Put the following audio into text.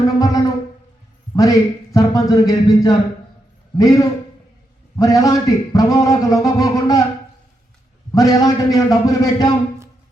మెంబర్లను మరి సర్పంచులు గెలిపించారు. మీరు మరి ఎలాంటి ప్రభావాలకు లొంగకోకుండా మరి ఎలాంటి మేము డబ్బులు పెట్టాం,